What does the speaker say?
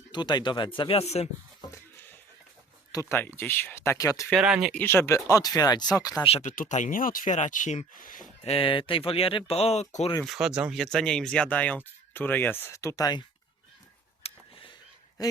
Tutaj dawać zawiasy. Tutaj gdzieś takie otwieranie i żeby otwierać z okna, żeby tutaj nie otwierać im tej woliery, bo kury wchodzą, jedzenie im zjadają, które jest tutaj.